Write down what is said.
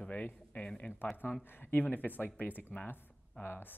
Away in Python, even if it's like basic math.